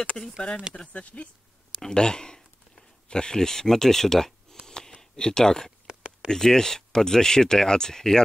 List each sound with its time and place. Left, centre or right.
0.7 s speech: left
1.8 s speech: centre
4.6 s a sound: centre
6.2 s speech: centre